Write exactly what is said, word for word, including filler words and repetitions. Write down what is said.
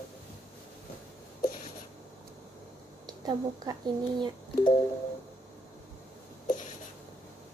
Kita buka ininya.